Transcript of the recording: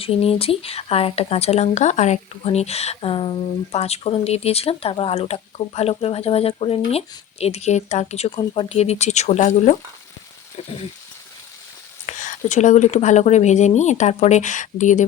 নিয়েছি, আর একটা কাঁচা লঙ্কা আর একটুখানি পাঁচ ফোড়ন দিয়ে দিয়েছিলাম। তারপর আলুটাকে খুব ভালো করে ভাজা ভাজা করে নিয়ে এদিকে তার কিছুক্ষণ পর দিয়ে দিচ্ছি ছোলাগুলো। তো ছোলাগুলো একটু ভালো করে ভেজে নিয়ে তারপরে দিয়ে দেবো।